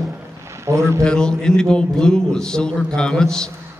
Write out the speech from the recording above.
Outer petal indigo blue with silver comets.